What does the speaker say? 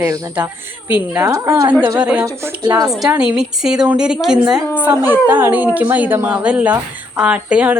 കേട്ടോ. പിന്നെ എന്താ പറയുക, ലാസ്റ്റാണ് ഈ മിക്സ് ചെയ്തുകൊണ്ടിരിക്കുന്ന സമയത്താണ് എനിക്ക് മൈദമാവല്ല ആട്ടയാണ്.